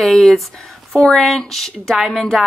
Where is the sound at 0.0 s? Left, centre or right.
Centre.